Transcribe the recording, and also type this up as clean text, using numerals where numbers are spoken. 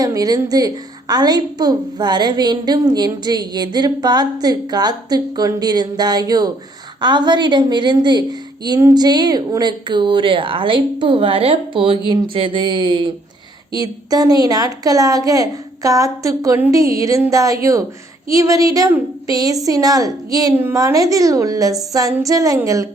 இருந்து அழைப்பு வர வேண்டும் என்று எதிர்பார்த்து காத்து கொண்டிருந்தாயோ, அவரிடமிருந்து இன்றே உனக்கு ஒரு அழைப்பு வர போகின்றது. இத்தனை நாட்களாக காத்து கொண்டு இருந்தாயோ, இவரிடம் பேசினால் என் மனதில் உள்ள சஞ்சலங்கள்.